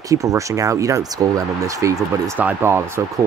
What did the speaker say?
Keeper rushing out. You don't score them on this FIFA, but it's Dybala, so of course.